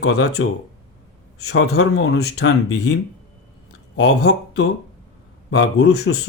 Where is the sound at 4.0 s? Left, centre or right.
Left.